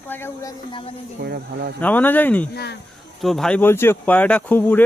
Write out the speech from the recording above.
পয়রা উড়ালে নামানো যায়। পায়রা ভালো আছে। নামানো যায়নি? না। তো ভাই বলছে পায়রাটা খুব উড়ে।